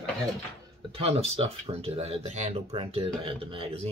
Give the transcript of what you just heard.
I had a ton of stuff printed. I had the handle printed, I had the magazine.